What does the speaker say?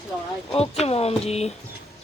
Okay mom ji.